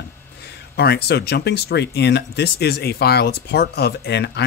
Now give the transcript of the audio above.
All right, so jumping straight in, this is a file. It's part of an